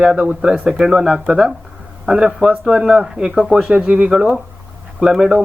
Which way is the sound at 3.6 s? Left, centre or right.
Right.